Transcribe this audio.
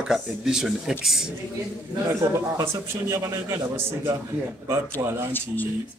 Edition X. Perception y'Abannayuganda abasinga batwala nti.